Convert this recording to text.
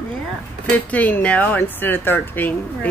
Yeah. 15 now instead of 13.